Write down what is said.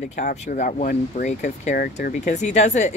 To capture that one break of character, because he does it.